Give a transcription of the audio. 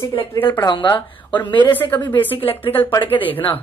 Electrical पढ़ाऊंगा और मेरे से कभी बेसिक इलेक्ट्रिकल पढ़ के देखना।